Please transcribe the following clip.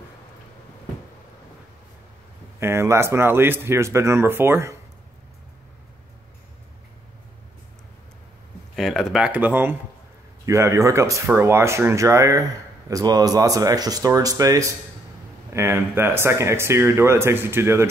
And last but not least, here's bedroom number 4. And at the back of the home, you have your hookups for a washer and dryer, as well as lots of extra storage space. And that second exterior door that takes you to the other